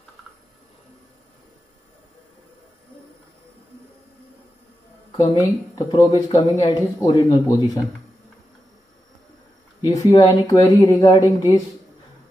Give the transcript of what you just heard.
Coming, the probe is coming at his original position. If you have any query regarding this,